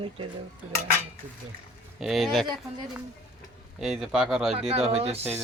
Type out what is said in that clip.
এই দেখ, এই যে পাকা রস দিয়ে দেওয়া হইতেছে। এই।